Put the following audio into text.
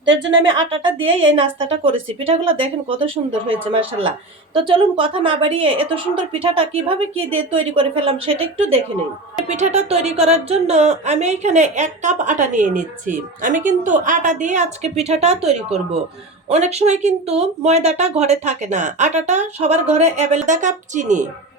এর জন্য আমি আটাটা দিয়ে এই নাস্তাটা করেছি। পিঠাগুলো দেখেন কত সুন্দর হয়েছে মাশাআল্লাহ। তো চলুন কথা না বাড়িয়ে এত সুন্দর পিঠাটা কিভাবে কি দিয়ে তৈরি করে ফেললাম সেটা একটু দেখে নেই। পিঠাটা তৈরি করার জন্য আমি এখানে 1 কাপ আটা নিয়ে নিচ্ছি। আমি কিন্তু আটা দিয়ে আজকে পিঠাটা তৈরি করব। অনেক সময় কিন্তু ময়দাটা ঘরে থাকে না, আটাটা সবার ঘরে অ্যাভেলেবল। কাপ চিনি।